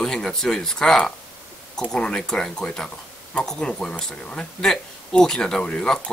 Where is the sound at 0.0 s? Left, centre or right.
Centre.